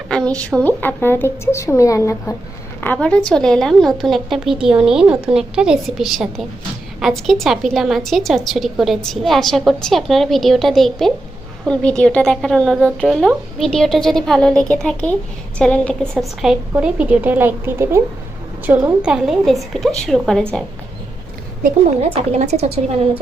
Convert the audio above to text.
আমি সুমি, আপনারা দেখছেন সুমি রান্নাঘর। আবারও চলে এলাম নতুন একটা ভিডিও নিয়ে, নতুন একটা রেসিপির সাথে। আজকে চাপিলা মাছের চচ্চড়ি করেছি। আশা করছি আপনারা ভিডিওটা দেখবেন। ফুল ভিডিওটা দেখার অনুরোধ রইল। ভিডিওটা যদি ভালো লেগে থাকে চ্যানেলটাকে সাবস্ক্রাইব করে ভিডিওটা লাইক দিয়ে দেবেন। চলুন তাহলে রেসিপিটা শুরু করা যাক। দেখুন বন্ধুরা, চাপিলা মাছের চচ্চড়ি বানানোর